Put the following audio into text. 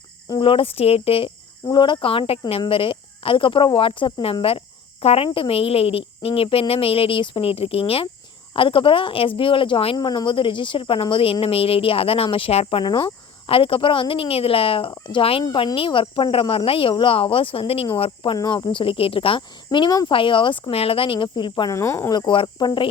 உங்களோட ஸ்டேட்டு, உங்களோட contact number, அதுக்கப்புறம் WhatsApp number, current mail ID, நீங்கள் இப்போ என்ன mail ID use பண்ணிகிட்ருக்கீங்க, அதுக்கப்புறம் எஸ்பிஓவில் ஜாயின் பண்ணும்போது, ரிஜிஸ்டர் பண்ணும்போது என்ன மெயில் ஐடி, அதை நாம் ஷேர் பண்ணணும். அதுக்கப்புறம் வந்து நீங்கள் இதில் ஜாயின் பண்ணி ஒர்க் பண்ணுற மாதிரி இருந்தால் எவ்வளோ ஹவர்ஸ் வந்து நீங்கள் ஒர்க் பண்ணணும் அப்படின்னு சொல்லி கேட்டிருக்காங்க. மினிமம் 5 ஹவர்ஸ்க்கு மேலே தான் நீங்கள் ஃபில் பண்ணணும். உங்களுக்கு ஒர்க் பண்ணுற.